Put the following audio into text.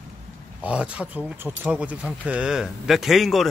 아, 차 좋다고 지금 상태. 내 개인 거래.